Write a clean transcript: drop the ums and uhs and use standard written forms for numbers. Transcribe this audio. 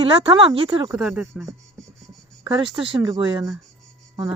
Tamam, yeter o kadar Defne. Karıştır şimdi boyanı. Ona.